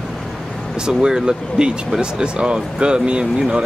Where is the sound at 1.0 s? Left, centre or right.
Centre.